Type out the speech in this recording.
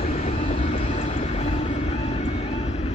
(no speech)